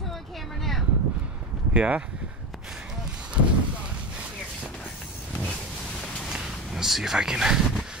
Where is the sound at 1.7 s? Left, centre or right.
Right.